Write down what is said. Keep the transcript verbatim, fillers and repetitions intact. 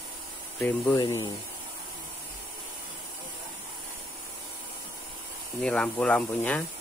Brembo ini. Ini lampu-lampunya.